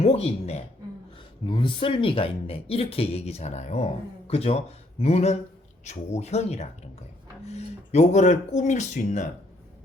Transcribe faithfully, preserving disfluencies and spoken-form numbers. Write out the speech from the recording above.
목이 있네. 음. 눈썰미가 있네. 이렇게 얘기잖아요. 음. 그죠? 눈은 조형이라 그런 거예요. 음. 요거를 꾸밀 수 있는.